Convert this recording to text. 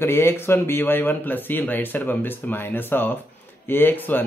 ఇక్కడ ax1 by1 plus c right side పంపిస్తే minus of ax1.